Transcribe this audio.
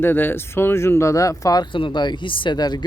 De sonucunda da farkını da hisseder.